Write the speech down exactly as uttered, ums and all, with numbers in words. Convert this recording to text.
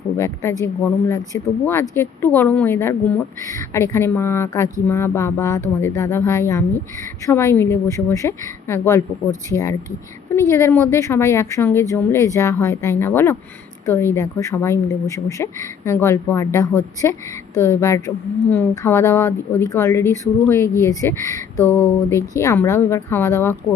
খুব একটা যে গরম লাগছে, তবুও আজকে একটু গরম ওয়েদার, গুমোট। আর এখানে মা, কাকিমা, বাবা, তোমাদের দাদা ভাই, আমি সবাই মিলে বসে বসে গল্প করছি আর কি। তো নিজেদের মধ্যে সবাই একসঙ্গে জমলে যা হয়, তাই না বলো? তো এই দেখো সবাই মিলে বসে বসে গল্প আড্ডা হচ্ছে। তো এবার খাওয়া দাওয়া ওদিকে অলরেডি শুরু হয়ে গিয়েছে। তো দেখি আমরাও এবার খাওয়া দাওয়া।